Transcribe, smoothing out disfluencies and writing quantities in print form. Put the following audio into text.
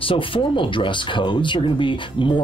So formal dress codes are going to be more